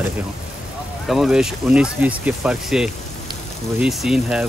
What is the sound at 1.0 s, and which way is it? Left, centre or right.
Speech, centre.